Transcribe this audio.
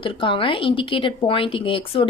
கொடுத்துருக்காங்க. Indicated point இங்கே எக்ஸோட.